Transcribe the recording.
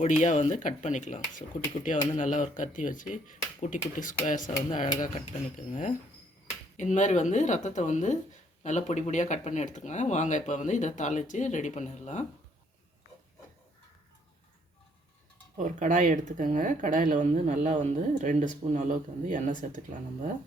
பொடியாக வந்து கட் பண்ணிக்கலாம். ஸோ குட்டி குட்டியாக வந்து நல்லா ஒரு கத்தி வச்சு குட்டி குட்டி ஸ்கொயர்ஸாக வந்து அழகாக கட் பண்ணிக்கோங்க. இந்த மாதிரி வந்து ரத்தத்தை வந்து நல்லா பொடி பொடியாக கட் பண்ணி எடுத்துக்கோங்க. வாங்க இப்போ வந்து இதை தாளித்து ரெடி பண்ணிடலாம். ஒரு கடாயை எடுத்துக்கோங்க. கடாயில் வந்து நல்லா வந்து 2 ஸ்பூன் அளவுக்கு வந்து எண்ணெய் சேர்த்துக்கலாம் நம்ம.